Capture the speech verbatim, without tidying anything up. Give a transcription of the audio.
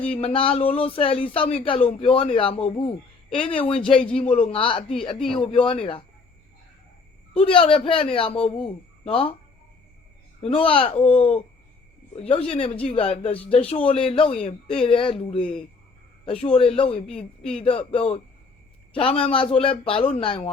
ကြီးမနာလိုလို့ဆယ်လီစောက်မြကတ်လို့ပြောနေတာမဟုတ်ဘူး။အေးနေဝင်ချိတ်ကြီးမို့လို့ငါအတီအတီကိုပြောနေတာ။သူတယောက်တည်းဖဲ့နေတာမဟုတ်ဘူးနော်။နင်တို့ကဟိုရုပ်ရှင်တွေမကြည့်ဘူးလား။တရှိုလေးလှုပ်ရင်တည်တဲ့လူတွေတရှိုလေးလှုပ်ရင်ပြီးပြီးတော့ဟိုဂျာမန်မှာဆိုလဲဘာလို့နိုင်သွား။